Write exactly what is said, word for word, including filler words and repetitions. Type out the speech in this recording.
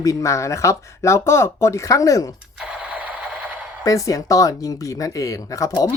บินมานะครับ แล้วก็กดอีกครั้งหนึ่ง เป็นเสียงตอนยิง beam นั่นเองนะครับผม